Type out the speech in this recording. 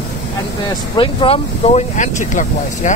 And the spring drum going anti-clockwise, yeah?